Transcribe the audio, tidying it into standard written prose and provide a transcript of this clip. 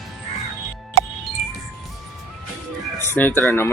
ಸ್ನೇಹಿತರೆ.